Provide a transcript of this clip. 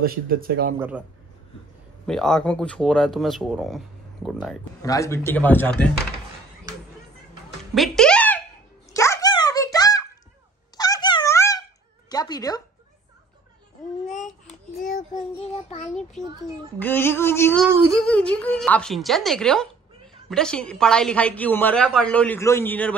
शिद्दत से काम कर रहा है। मेरी आँख में कुछ हो रहा है तो मैं सो रहा हूँ। Good night. Guys बिट्टी के पास जाते हैं। बिट्टी क्या कर रहा है बेटा, क्या कर रहा है, क्या पी रहे हो? मैं गुंजी का पानी पीती हूँ। Guzzi Guzzi Guzzi Guzzi Guzzi. आप शिनचैन देख रहे हो बेटा? पढ़ाई लिखाई की उम्र है, पढ़ लो लिख लो, इंजीनियर।